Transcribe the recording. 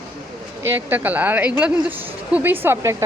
এই একটা কালার। আর এগুলো কিন্তু খুবই সফট একটা।